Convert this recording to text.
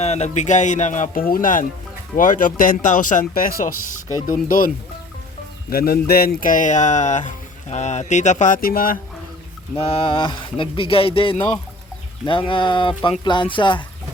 Nagbigay ng puhunan worth of 10,000 pesos kay Dundon. Ganun din kay Tita Fatima na nagbigay din, no, ng pangplansa.